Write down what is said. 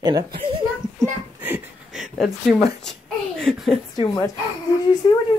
Enough. No, no. That's too much. That's too much. Did you see what you